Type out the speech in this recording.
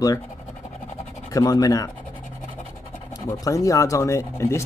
Come on, Menat. We're playing the odds on it, and this